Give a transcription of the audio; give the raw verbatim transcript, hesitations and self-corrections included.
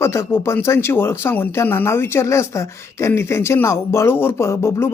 पथक व पंचांची ओळख सांगून त्यांना नाव विचारले असता त्यांनी त्यांचे नाव बाळू उर्फ बबलू.